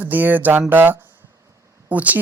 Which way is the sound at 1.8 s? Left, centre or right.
Right.